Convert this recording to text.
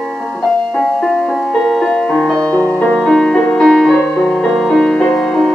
(no speech)